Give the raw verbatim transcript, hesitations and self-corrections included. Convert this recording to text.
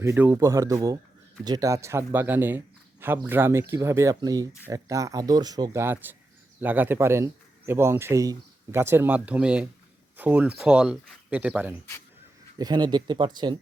Video উপহার দেবো, যেটা ছাদ বাগানে হাফ ড্রামে কিভাবে আপনি একটা আদর্শ গাছ লাগাতে পারেন এবং সেই গাছের মাধ্যমে ফুল ফল পেতে পারেন। এখানে দেখতে পাচ্ছেন।